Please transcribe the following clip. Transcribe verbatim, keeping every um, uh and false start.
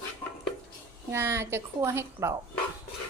งาจะคั่วให้กรอบ